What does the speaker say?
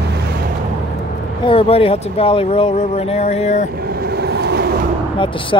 Hey everybody, Hudson Valley Rail River and Air here. Not the